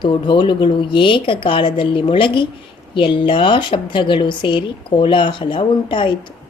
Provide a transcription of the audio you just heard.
ಢೋಲುಗಳು ಏಕಕಾಲದಲ್ಲಿ ಮೊಳಗಿ ಎಲ್ಲ ಶಬ್ದಗಳು ಸೇರಿ ಕೋಲಾಹಲ ಉಂಟಾಯಿತು.